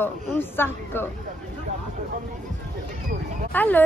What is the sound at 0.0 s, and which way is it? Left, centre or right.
Speech, centre.